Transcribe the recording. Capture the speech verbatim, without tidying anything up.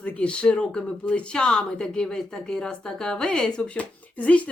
Такий з широкими плечами, такий весь такий раз така весь. В общем, фізичне.